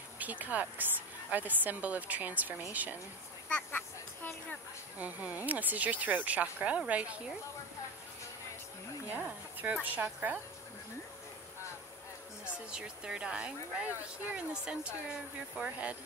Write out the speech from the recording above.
Peacocks are the symbol of transformation. This is your throat chakra right here. Yeah, throat chakra. And this is your third eye right here in the center of your forehead.